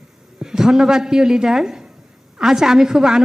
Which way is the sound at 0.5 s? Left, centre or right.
Centre.